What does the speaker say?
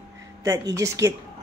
That you just get.